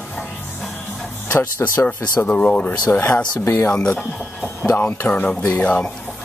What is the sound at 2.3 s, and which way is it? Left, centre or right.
Speech, left.